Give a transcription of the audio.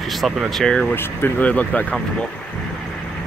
She slept in a chair, which didn't really look that comfortable.